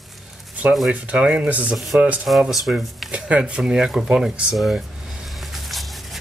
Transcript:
Flatleaf Italian. This is the first harvest we've had from the aquaponics, so.